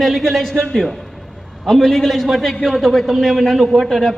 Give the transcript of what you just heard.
Legalise કરી દો. અમે લીગલાઇઝ માટે કયો તો ભાઈ, તમને અમે નાનું ક્વાર્ટર.